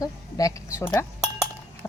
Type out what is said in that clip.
Baking soda.